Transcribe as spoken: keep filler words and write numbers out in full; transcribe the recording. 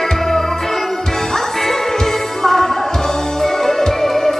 가슴이 말하네.